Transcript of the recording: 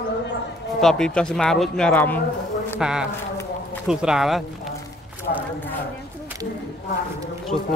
បន្ទាប់ពីចុះសីមារួចមានអារម្មណ៍ថាធូរស្រាលហើយ។